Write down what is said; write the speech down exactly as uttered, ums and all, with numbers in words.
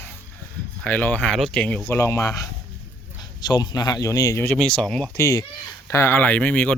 ใครรอหารถเก่งอยู่ก็ลองมา ชมนะฮะ อยู่นี่อยู่จะมีสองที่ถ้าอะไรไม่มีก็